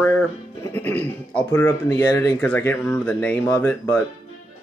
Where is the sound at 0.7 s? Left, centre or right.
Centre.